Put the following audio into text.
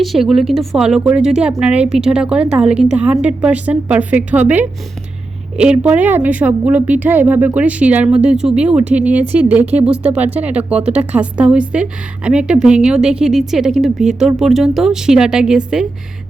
সেগুলো কিন্তু ফলো করে যদি আপনারা এই পিঠাটা করেন তাহলে কিন্তু 100% পারফেক্ট হবে। এরপরে আমি সবগুলো পিঠা এভাবে করে শিরার মধ্যে চুবিয়ে উঠিয়ে নিয়েছি। দেখে বুঝতে পারছেন এটা কতটা খাস্তা হয়েছে। আমি একটা ভেঙেও দেখিয়ে দিচ্ছি, এটা কিন্তু ভেতর পর্যন্ত শিরাটা গেছে।